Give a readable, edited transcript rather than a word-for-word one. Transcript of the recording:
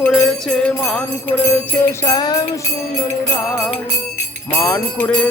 করেছে মান করেছে শ্যাম সুন্দর রায়, মান করে।